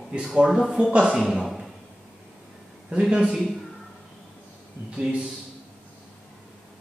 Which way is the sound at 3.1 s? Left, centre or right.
Centre.